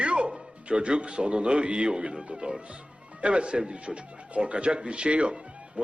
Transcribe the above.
Çocuk sonunu iyi uydurdu doğrusu. Evet sevgili çocuklar, korkacak bir şey yok.